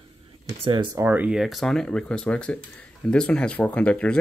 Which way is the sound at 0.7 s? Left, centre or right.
Centre.